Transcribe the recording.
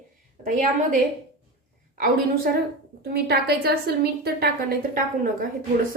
आता यामध्ये आवडीनुसार तुम्ही टाकायचं असेल मीठ तर टाका, नाही तर टाकू नका. हे थोडंसं.